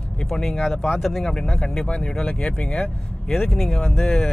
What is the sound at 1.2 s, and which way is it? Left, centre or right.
Speech, centre.